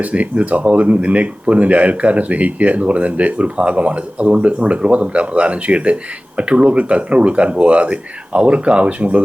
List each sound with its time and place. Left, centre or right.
0.0 s speech: right